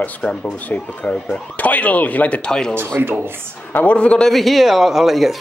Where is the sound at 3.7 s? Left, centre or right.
Left.